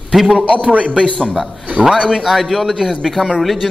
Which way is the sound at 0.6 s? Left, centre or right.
Right.